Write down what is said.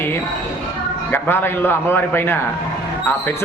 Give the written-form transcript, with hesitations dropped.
గర్భాలయంలో అమ్మవారి పైన ఆ పెచ్చు.